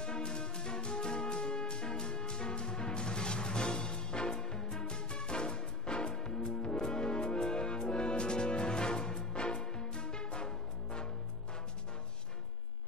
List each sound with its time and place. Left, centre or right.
0.0 s music: left